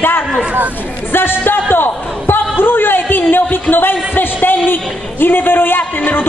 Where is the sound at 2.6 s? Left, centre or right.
Left.